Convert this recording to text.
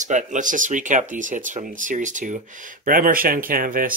But let's just recap these hits from Series 2. Brad Marchand canvas.